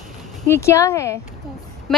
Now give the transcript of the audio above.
ये क्या है?